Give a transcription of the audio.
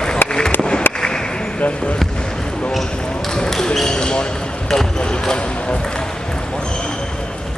10:30 in the morning, felt like it went in the house.